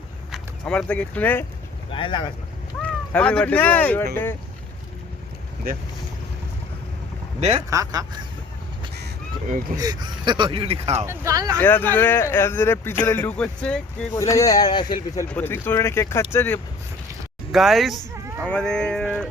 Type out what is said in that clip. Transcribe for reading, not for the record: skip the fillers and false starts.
আমার থেকে একটু নে। গায়ে লাগাস না। Happy birthday, happy birthday. দে দে, খা খা, ওইটুকুনি খাও। এরা দুজনে পিছনে লুক হচ্ছে, কেক সেলফি, selfie. অতিরিক্ত পরিমাণে কেক খাচ্ছে। গাইস, আমাদের।